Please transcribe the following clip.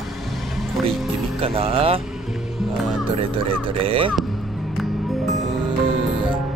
これ行ってみっかな。どれどれどれ。